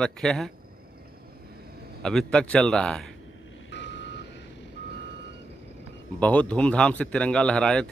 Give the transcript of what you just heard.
रखे हैं, अभी तक चल रहा है। बहुत धूमधाम से तिरंगा लहराए।